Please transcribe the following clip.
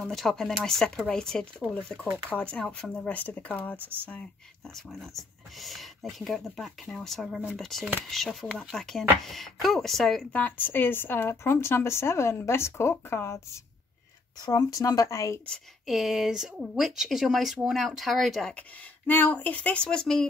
On the top, and then I separated all of the court cards out from the rest of the cards, so that's why they can go at the back now, so I remember to shuffle that back in. Cool, so that is prompt number 7, best court cards. Prompt number 8 is, which is your most worn out tarot deck? Now, if this was me